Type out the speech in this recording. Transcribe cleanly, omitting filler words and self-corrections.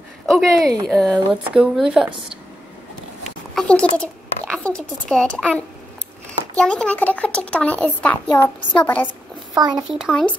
Okay, let's go really fast. I think you did good. The only thing I could have critiqued on it is that your snow butter's fallen a few times.